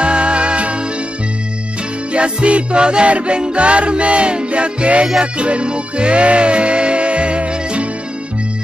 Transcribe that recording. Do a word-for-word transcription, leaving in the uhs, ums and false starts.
Y así poder vengarme de aquella cruel mujer.